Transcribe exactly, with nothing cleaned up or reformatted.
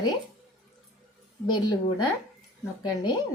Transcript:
Bell కూడా నొక్కండి.